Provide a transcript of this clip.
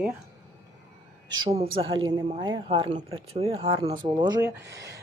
Шуму взагалі немає, гарно працює, гарно зволожує.